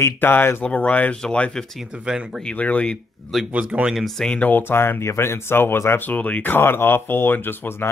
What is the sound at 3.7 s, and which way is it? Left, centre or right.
Speech, right.